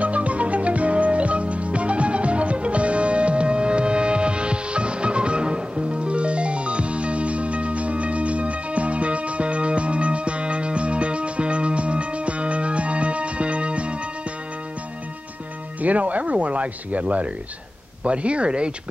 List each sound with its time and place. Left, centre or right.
0.0 s music: right
15.8 s speech: right